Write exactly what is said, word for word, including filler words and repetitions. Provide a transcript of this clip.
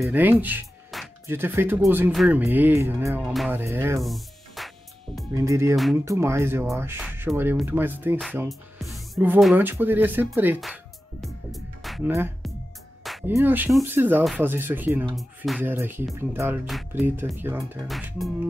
Diferente. Podia ter feito o golzinho vermelho, né? Um amarelo. Venderia muito mais, eu acho. Chamaria muito mais atenção. O volante poderia ser preto, né? E eu acho que não precisava fazer isso aqui, não. Fizeram aqui, pintaram de preto aqui a lanterna. Acho que não.